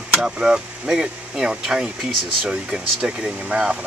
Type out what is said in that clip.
Chop it up, make it, you know, tiny pieces so you can stick it in your mouth.